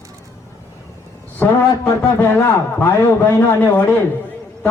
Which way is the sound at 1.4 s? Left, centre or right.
Left.